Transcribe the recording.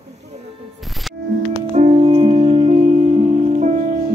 Культури на концерт.